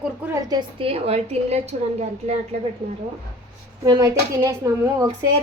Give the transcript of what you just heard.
కుర్కురేలు తెస్తే వాళ్ళు తినలేదు చూడండి, అట్లే అట్లే పెట్టినారు. మేమైతే తినేసినాము. ఒకసారి.